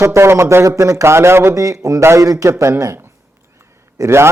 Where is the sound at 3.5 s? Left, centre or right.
Right.